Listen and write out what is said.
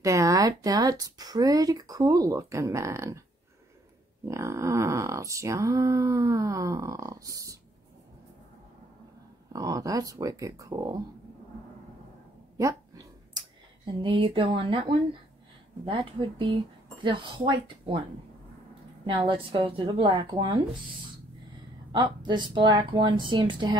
that. That's pretty cool looking, man. Yes, yes. Oh, that's wicked cool. Yep. And there you go on that one. That would be the white one. Now let's go to the black ones. Oh, this black one seems to have